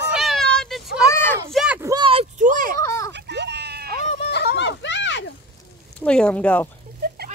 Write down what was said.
I am jackpot twit. Oh my bad. Look at him go.